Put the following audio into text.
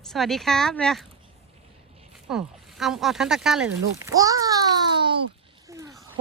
สวัสดีครับเนี่ย โอ้เอาทั้งตะกร้าเลยเหรอลูก ว้าว